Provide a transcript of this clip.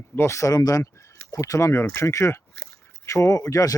Dostlarımdan kurtulamıyorum. Çünkü çoğu gerçekten.